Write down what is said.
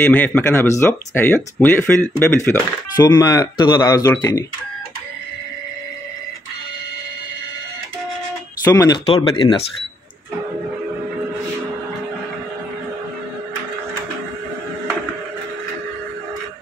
ما هي في مكانها بالظبط اهيت، ونقفل باب ال fade out، ثم تضغط على الزرار تاني، ثم نختار بدء النسخ.